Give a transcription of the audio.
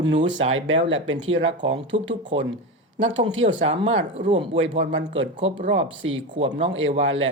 หนูสายแบ๊วและเป็นที่รักของทุกๆคน นักท่องเที่ยวสามารถร่วมอวยพรวันเกิดครบรอบ 4 ขวบน้องเอวาและ